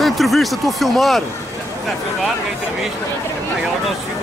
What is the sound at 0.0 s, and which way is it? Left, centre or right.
Speech, centre.